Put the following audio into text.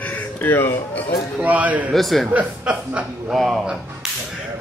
Yo, I'm crying. Listen. Wow.